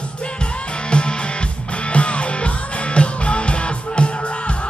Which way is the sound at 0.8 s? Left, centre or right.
Left.